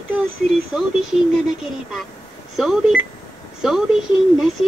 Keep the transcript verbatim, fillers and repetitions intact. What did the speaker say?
当する装備品がなければ、装備装備品なし。